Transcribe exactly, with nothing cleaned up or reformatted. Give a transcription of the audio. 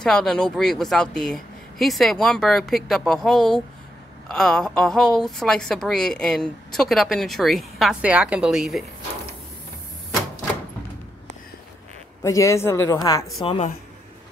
Tell them no bread was out there. He said one bird picked up a whole, uh, a whole slice of bread and took it up in the tree. I said, I can believe it. But yeah, it's a little hot, so I'm gonna.